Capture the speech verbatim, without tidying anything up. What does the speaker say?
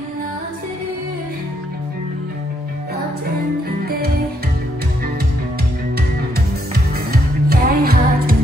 Laatste uur, wat een idee. Jij had me.